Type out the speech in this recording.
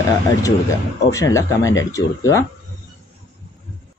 അടിച്ചു കൊടുക്കുക. ഓപ്ഷൻ അല്ല, കമാൻഡ് അടിച്ചു കൊടുക്കുക.